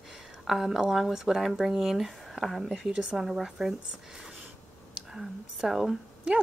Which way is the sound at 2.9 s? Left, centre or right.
Centre.